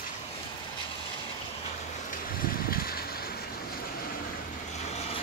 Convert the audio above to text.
(no speech)